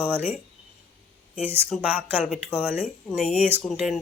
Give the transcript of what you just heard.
వేసేసుకుని బాగా కలబెట్టుకోవాలి. నెయ్యి వేసుకుంటే.